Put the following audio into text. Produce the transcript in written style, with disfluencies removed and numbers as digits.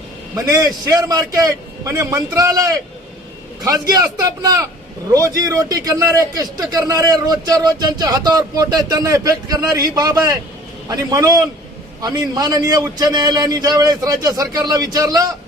म्हणे share market, म्हणे मंत्रालय, खाजगी आस्थापना, रोजी रोटी करणारे, कष्ट करणारे, रोजच्या रोज ज्यांच्या हातावर पोट आहे त्यांना इफेक्ट करणारी ही बाब आहे. आणि म्हणून आम्ही माननीय उच्च न्यायालयाने ज्यावेळेस राज्य सरकारला विचारलं.